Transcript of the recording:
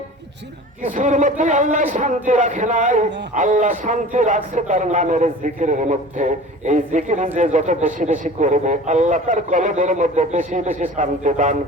কিছুর মধ্যে আল্লাহ শান্তি রাখে নাই, আল্লাহ শান্তি রাখছে তার নামের জিকিরের মধ্যে। এই জিকির যে যত বেশি বেশি করবে, আল্লাহ তার কলবের মধ্যে বেশি বেশি শান্তি দান।